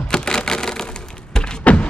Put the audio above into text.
(no speech)